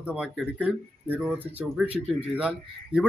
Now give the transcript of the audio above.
എടുക്കുകയും നിരോധിച്ച് ഉപേക്ഷിക്കുകയും ചെയ്താൽ ഇവിടെ.